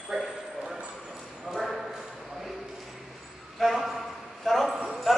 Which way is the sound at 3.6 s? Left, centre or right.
Centre.